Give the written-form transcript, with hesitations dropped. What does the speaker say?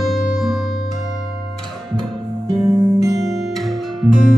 (no speech)